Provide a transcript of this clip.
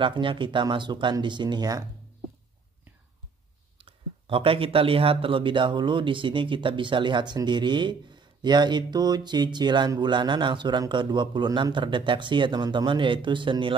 Geraknya kita masukkan di sini ya. Oke, kita lihat terlebih dahulu. Di sini kita bisa lihat sendiri, yaitu cicilan bulanan angsuran ke-26 terdeteksi ya teman-teman, yaitu senilai